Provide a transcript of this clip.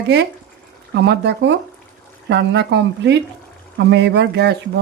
আগে আমার দেখো রান্না কমপ্লিট। আমি এবার গ্যাস।